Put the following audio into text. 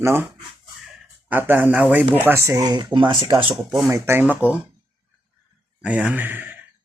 No? At naway bukas eh, kumasikaso ko po, may time ako. Ayan.